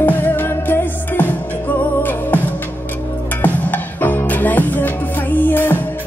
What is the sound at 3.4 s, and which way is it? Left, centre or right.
Music, left.